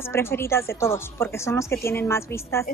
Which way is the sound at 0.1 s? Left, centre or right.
Centre.